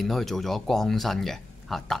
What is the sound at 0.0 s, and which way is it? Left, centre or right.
Speech, centre.